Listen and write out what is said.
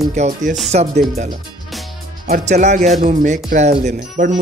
क्या होती है, सब देख डाला और चला गया रूम में ट्रायल देने। बट।